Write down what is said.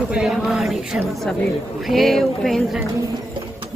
ಕೃಪೆಯ ಮಾಡಿ ಕ್ಷಮಿಸಬೇಕು ಹೇ ಉಪೇಂದ್ರನೇ.